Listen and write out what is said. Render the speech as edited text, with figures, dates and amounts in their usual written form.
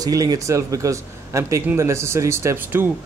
Healing itself, because I'm taking the necessary steps to